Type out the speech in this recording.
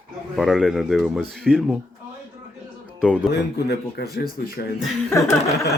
Паралельно дивимось фільму. Хто вдома? Ялинку не покажи случайно.